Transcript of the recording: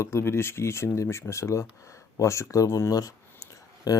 Bir içki için demiş mesela. Başlıklar bunlar.